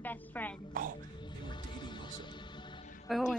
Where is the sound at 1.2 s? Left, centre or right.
Centre.